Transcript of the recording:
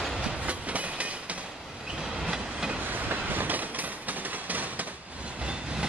(no speech)